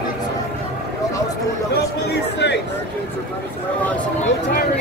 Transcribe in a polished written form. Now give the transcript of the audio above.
No police state. No tyranny.